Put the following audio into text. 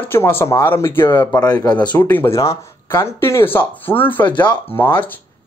மாதம் ஆரம்பிக்கப்பட இருக்க அந்த ஷூட்டிங் பார்த்தீங்கன்னா கண்டினியூஸாக ஃபுல் ஃப்ளெஜ்ஜாக மார்ச்,